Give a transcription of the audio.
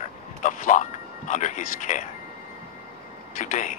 the flock under his care. Today,